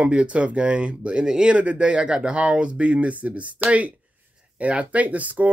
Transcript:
Gonna be a tough game. But in the end of the day, I got the Hogs beating Mississippi State. And I think the score